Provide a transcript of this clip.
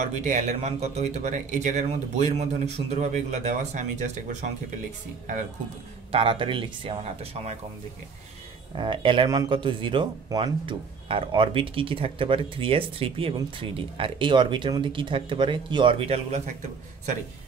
অরবিটে এল এর মান কত হইতে পারে? এই জায়গার মধ্যে বইয়ের মধ্যে অনেক সুন্দরভাবে এগুলো দেওয়া আছে, আমি জাস্ট একবার সংক্ষেপে লিখছি আর খুব তাড়াতাড়ি লিখছি, আমার হাতে সময় কম দেখে। এল এর মান কত? 0, 1, 2। আর অরবিট কি কি থাকতে পারে? 3s, 3p এবং 3d। আর এই অরবিটের মধ্যে কি থাকতে পারে, কি অরবিটালগুলো থাকতে, সরি।